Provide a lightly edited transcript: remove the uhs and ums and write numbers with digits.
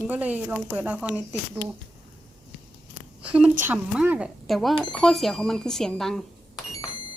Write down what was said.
ก็เลยลองเปิด Aquanetics ดู คือมันฉ่ำมากอะแต่ว่าข้อเสียของมันคือเสียงดัง